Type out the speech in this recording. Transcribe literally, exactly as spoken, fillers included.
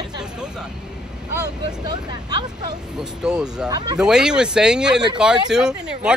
It's Gostosa. Oh, Gostosa. I was close. Gostosa. The way he was saying it in the car too. Mark.